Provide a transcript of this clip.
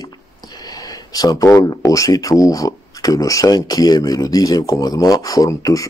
Saint Paul aussi trouve que le cinquième et le dixième commandement forment tous